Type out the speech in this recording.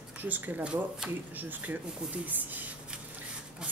Jusque là-bas et jusqu'au côté ici.